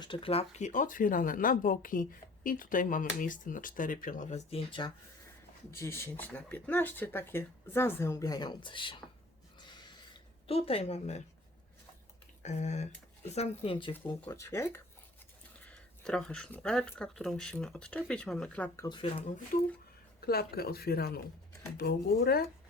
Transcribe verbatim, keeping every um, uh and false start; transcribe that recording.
Jeszcze klapki otwierane na boki i tutaj mamy miejsce na cztery pionowe zdjęcia dziesięć na piętnaście, takie zazębiające się. Tutaj mamy e, zamknięcie kółko ćwiek, trochę sznureczka, którą musimy odczepić. Mamy klapkę otwieraną w dół, klapkę otwieraną do góry.